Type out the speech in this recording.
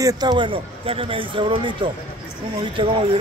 Está bueno, ya que me dice Brunito, ¿cómo viste cómo?